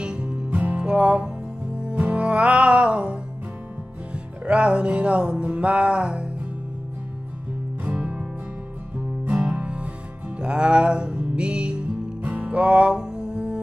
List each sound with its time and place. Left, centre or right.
0.0 s music: centre
7.8 s music: centre